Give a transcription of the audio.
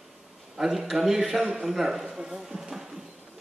అది కమిషన్ అన్నాడు.